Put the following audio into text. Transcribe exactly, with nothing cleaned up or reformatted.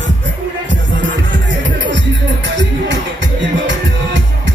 Cheza na nane.